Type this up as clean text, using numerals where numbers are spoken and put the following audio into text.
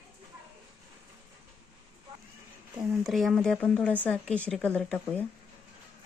त्यानंतर यामध्ये आपण थोडासा केशरी कलर टाकूया.